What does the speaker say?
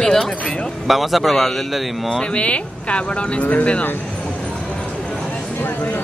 Vamos a probar del de limón. Se ve cabrón este pedo.